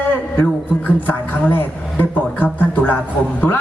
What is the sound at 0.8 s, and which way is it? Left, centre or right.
Speech, left.